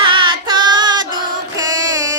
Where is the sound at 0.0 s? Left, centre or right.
Centre.